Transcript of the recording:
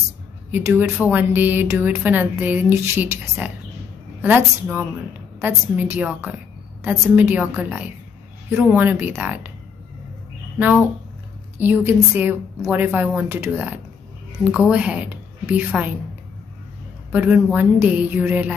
You do it for one day, you do it for another day, then you cheat yourself. Now that's normal. That's mediocre. That's a mediocre life. You don't want to be that. Now, you can say, what if I want to do that? Then go ahead, be fine. But when one day you realize